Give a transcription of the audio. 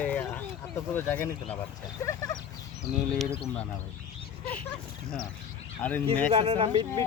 এত করে জায়গা নিত না বাচ্চা, উনি হলে এরকম না না ভাই। হ্যাঁ, আর কিছু জানে না। মিট।